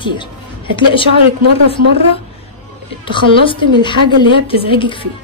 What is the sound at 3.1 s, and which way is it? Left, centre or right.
A woman's voice, centre.